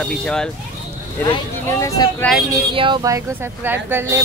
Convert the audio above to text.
पीछे वाल। जिन्होंने सब्सक्राइब नहीं किया हो भाई को सब्सक्राइब कर ले।